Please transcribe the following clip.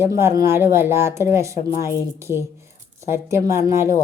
പറഞ്ഞാൽ വല്ലാത്തൊരു വിഷമമായി എനിക്ക്. സത്യം പറഞ്ഞാൽ.